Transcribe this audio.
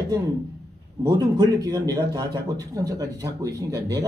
하여튼 모든 권력기관 내가 다 잡고 특전사까지 잡고 있으니까 내가.